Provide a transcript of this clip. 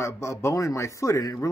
a bone in my foot, and it really